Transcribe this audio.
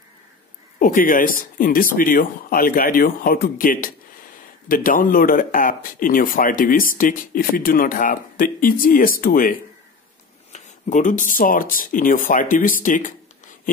Okay guys, in this video I'll guide you how to get the downloader app in your Fire TV Stick if you do not have. The easiest way, go to the search in your Fire TV Stick.